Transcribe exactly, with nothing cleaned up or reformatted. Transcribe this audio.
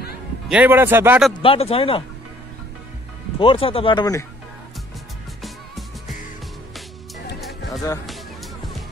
यहीँबाट छ बाटो, बाटो छैन, फोहोर छ त बाटो पनि। आज।